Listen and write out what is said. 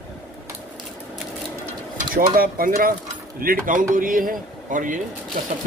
14, 15 lid count हो रही है और ये इसका सबसे।